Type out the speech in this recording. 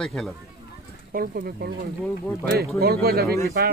খেল আজি। কল কৰিবি, কল কৰিবি। এই, কল কৰি যাবি, কিপাৰ।